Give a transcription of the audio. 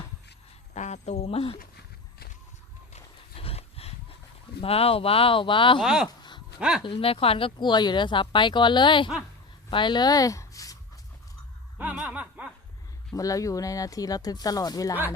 ตาโตมาก เบาเบาเบา เอามา แม่ควานก็กลัวอยู่เดี๋ยวสับไปก่อนเลย ไปเลย มามามามา เหมือนเราอยู่ในนาทีระทึกตลอดเวลา